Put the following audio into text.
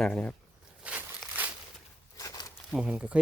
น้านี่ครับ หม่องหั้นก็เคย